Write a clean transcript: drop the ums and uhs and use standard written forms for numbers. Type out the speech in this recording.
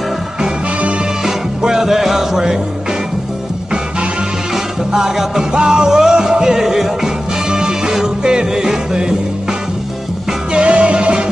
Where there's rain, I got the power, yeah, to do anything. Yeah.